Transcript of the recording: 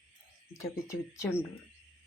ಇಂಚ ಬೆಚ್ಚ ಬೆಚ್ಚ ಉಂಡು.